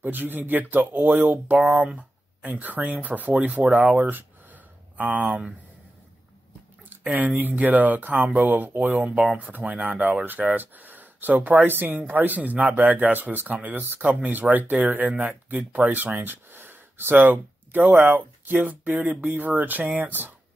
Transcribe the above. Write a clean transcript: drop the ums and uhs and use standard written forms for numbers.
But you can get the oil, balm, and cream for $44. And you can get a combo of oil and balm for $29, guys. So pricing is not bad, guys, for this company. This company's right there in that good price range. So go out, give Bearded Beaver a chance.